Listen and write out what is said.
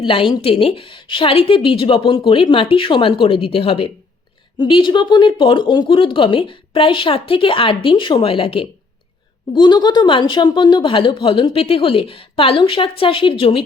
Line টেনে সারিতে বীজ বপন করে মাটি সমান করে দিতে হবে। বীজ বপনের পর অঙ্কুরোদ্গমে প্রায় 7 থেকে 8 দিন সময় লাগে। গুণগত মানসম্পন্ন ভালো ফলন পেতে হলে পালং শাক চাষির জমি।